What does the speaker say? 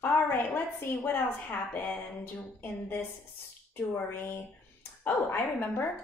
All right, let's see what else happened in this story. Oh, I remember.